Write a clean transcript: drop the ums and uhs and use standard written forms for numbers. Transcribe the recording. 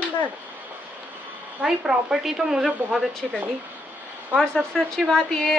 सुंदर भाई प्रॉपर्टी तो मुझे बहुत अच्छी लगी। और सबसे अच्छी बात ये।